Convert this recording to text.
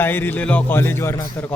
बाहेर इलेलो कॉलेजवर ना तर.